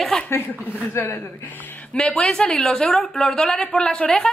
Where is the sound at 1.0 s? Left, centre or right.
Left.